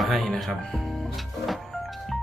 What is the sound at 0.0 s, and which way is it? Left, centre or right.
Speech, centre.